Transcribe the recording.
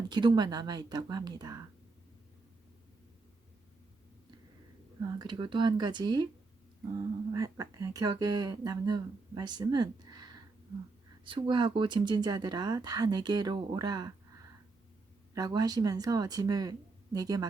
기둥만 남아 있다고 합니다. 그리고 또 한 가지 기억에 남는 말씀은 수고하고 짐진 자들아 다 내게로 오라 라고 하시면서 짐을 내게